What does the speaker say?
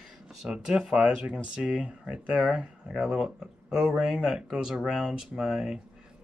So diff-wise, we can see right there, I got a little O-ring that goes around my